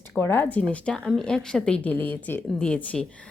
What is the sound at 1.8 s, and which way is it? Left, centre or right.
Speech, left.